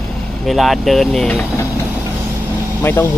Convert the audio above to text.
เวลาเดินนี่ ไม่ต้อง